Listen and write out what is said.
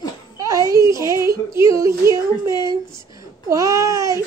I hate you humans. Why?